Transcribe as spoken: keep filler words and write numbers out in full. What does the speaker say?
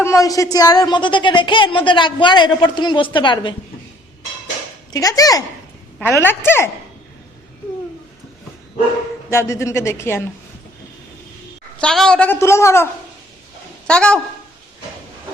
সে চেয়ারের মধ্যে থেকে রেখে এর মধ্যে রাখবো, আর এর ওপর তুমি বসতে পারবে। ঠিক আছে? ভালো লাগছে? যাও দিদুনকে দেখিয়ে আনো। চাগাও, ওটাকে তুলে ধরো, চাগাও।